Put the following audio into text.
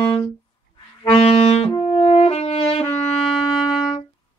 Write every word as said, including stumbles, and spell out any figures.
(no speech)